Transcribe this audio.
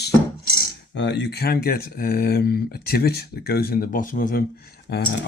You can get a tivit that goes in the bottom of them.